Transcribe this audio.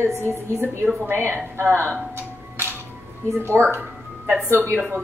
He's a beautiful man. He's an orc. That's so beautiful.